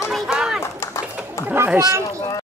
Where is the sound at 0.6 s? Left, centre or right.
Left.